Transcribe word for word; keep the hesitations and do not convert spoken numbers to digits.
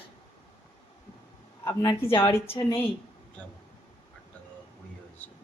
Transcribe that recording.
আপনার কি যাওয়ার ইচ্ছা নেই? যাবো, আটটা কুড়ি হয়েছে।